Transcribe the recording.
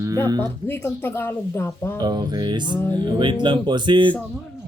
Dapat, wikang Tagalog dapat. Okay. Wait lang po. Si Sa nga.